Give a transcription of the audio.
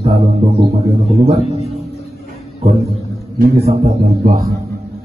Talla Ndongo magee na ko lu bari. Kon ñu ngi santaat daal bu baax.